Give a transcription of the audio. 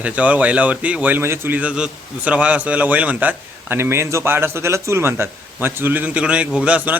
ह्याच्यावर वैलावरती, वैल म्हणजे चुलीचा जो दुसरा भाग असतो त्याला वैल म्हणतात आणि मेन जो पार्ट असतो त्याला चूल म्हणतात. मग चुलीतून तिकडून एक भोगदा असतो ना.